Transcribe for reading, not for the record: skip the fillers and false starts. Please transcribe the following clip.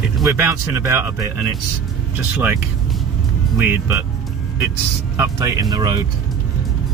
We're bouncing about a bit and it's just like weird, but it's updating the road.